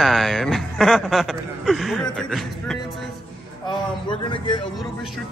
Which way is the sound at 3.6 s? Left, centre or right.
Centre.